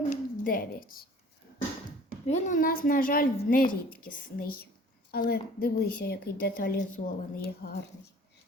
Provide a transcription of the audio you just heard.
9. Він у нас, на жаль, не рідкісний. Але дивися, який деталізований і гарний.